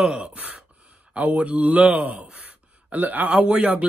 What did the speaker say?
I wear y'all.